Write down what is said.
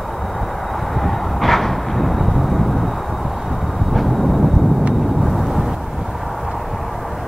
(no speech)